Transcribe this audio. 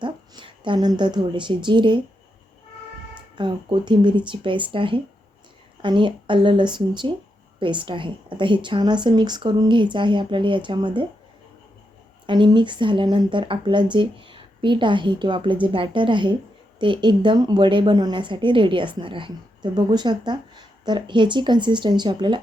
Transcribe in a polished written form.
त्यानंतर थोडेसे जिरे, कोथिंबीरीची पेस्ट आहे आणि आलं लसूणची पेस्ट आहे. आता हे छान असं मिक्स करून घ्यायचं आहे आपल्याला याच्यामध्ये. आणि मिक्स झाल्यानंतर आपलं जे पीठ आहे किंवा आपलं जे बॅटर आहे ते एकदम वडे बनवण्यासाठी रेडी असणार आहे. तर बघू शकता, तर ह्याची कन्सिस्टन्सी आपल्याला.